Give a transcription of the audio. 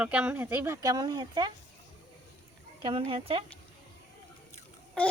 কেমন হয়েছে? এই কেমন হয়েছে? কেমন হয়েছে?